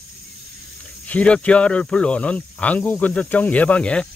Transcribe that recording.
시력 저하를 불러오는 안구건조증 예방에